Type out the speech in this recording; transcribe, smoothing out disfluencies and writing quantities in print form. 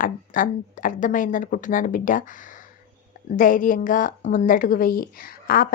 అర్థమైందనుకుంటున్నాను బిడ్డ. ధైర్యంగా ముందడుగు వెయ్యి. ఆ.